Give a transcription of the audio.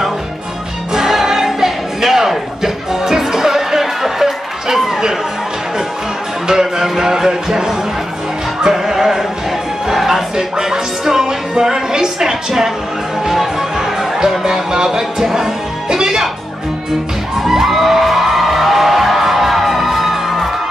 Perfect. No. Just just burn that mother down. Burn. I said that disco inferno. Hey, Snapchat. Burn that mother down. Here we go.